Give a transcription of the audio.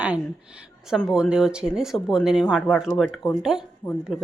And some boondi వచ్చింది. So బూందీని hot వాటర్లో పెట్టుకుంటే బూందీ ప్రిపేర్.